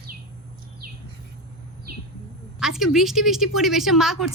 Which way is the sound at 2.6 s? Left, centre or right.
Centre.